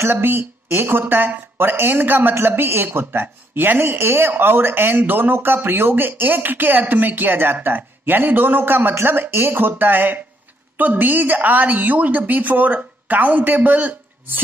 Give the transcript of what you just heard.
मतलब भी एक होता है और एन का मतलब भी एक होता है, यानी ए और एन दोनों का प्रयोग एक के अर्थ में किया जाता है, यानी दोनों का मतलब एक होता है। तो these are used before countable.